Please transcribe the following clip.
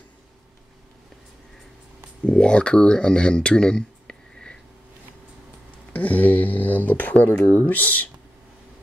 Walker and Hentunen. And the Predators.